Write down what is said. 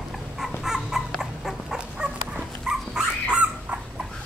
(no speech)